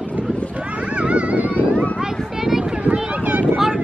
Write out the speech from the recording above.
I said I can leave the park.